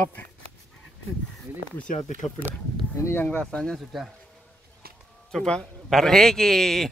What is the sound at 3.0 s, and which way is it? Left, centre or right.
Speech, left.